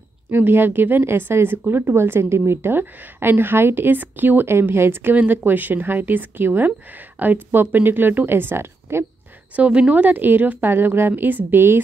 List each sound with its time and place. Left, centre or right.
0.3 s a woman's voice: right
4.6 s a woman's voice: right
5.1 s a woman's voice: right
9.6 s a woman's voice: right